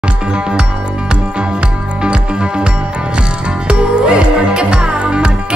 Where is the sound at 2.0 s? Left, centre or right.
Right.